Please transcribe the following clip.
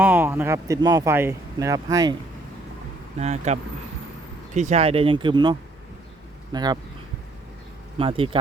หม้อนะครับ ติดหม้อไฟนะครับให้ นะกับ พี่ชายเดยังกึมเนาะ นะครับ มาที่